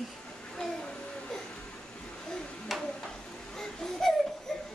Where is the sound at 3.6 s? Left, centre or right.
Centre.